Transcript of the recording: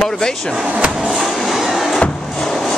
Motivation.